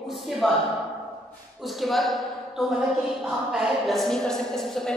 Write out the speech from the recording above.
उसके बाद तो मतलब कि हम पहले प्लस नहीं कर सकते, सबसे पहले।